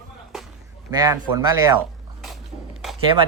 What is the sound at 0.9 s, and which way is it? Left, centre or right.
Speech, centre.